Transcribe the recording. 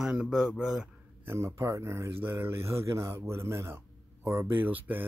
Behind the boat, brother, and my partner is literally hooking up with a minnow or a Beetlespin.